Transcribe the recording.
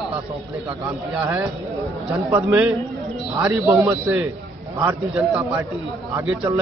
सौंपने का काम किया है। जनपद में भारी बहुमत से भारतीय जनता पार्टी आगे चल।